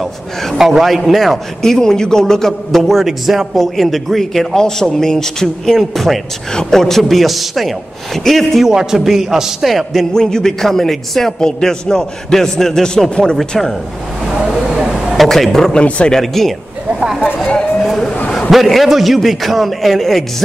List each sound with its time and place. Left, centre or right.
0.0 s a man's voice: centre
0.6 s a man's voice: centre
8.6 s a man's voice: centre
10.1 s a man's voice: centre
14.2 s vehicle: centre
15.1 s a man's voice: centre
17.0 s speech: centre
17.4 s a sound: centre
18.5 s a man's voice: centre